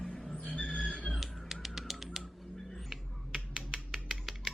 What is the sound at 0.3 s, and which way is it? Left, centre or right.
Vehicle, left.